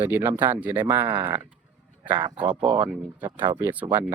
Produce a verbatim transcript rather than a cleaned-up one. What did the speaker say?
ดินลำธารสิได้มากราบขอพรกับท้าวเวสสุวรรณ